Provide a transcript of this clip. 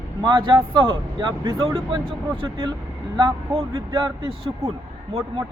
माझ्यासह या बिजवडी पंचक्रोशीतील लाखो विद्यार्थी शिकून मोठमोठ्या.